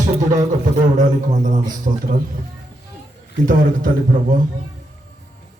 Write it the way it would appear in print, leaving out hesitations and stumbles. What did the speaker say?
పరిశుద్ధుడా, గొప్ప దేవుడా, నీకు వందనాలు, స్తోత్రాలు. ఇంతవరకు తండ్రి ప్రభా.